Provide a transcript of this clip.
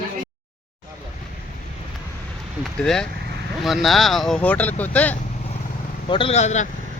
ఇదే మొన్న ఓ హోటల్కి పోతే, హోటల్ కాదురా.